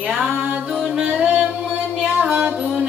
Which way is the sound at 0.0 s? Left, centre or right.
Right.